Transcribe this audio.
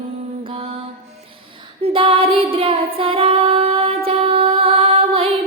दारिद्र्याचा राजा.